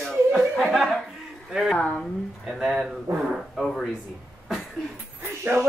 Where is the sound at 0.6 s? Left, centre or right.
Centre.